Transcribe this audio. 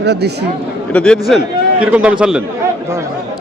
এটা দিছি। এটা দিয়ে দিছেন? কিরকম দামে ছাড়লেন?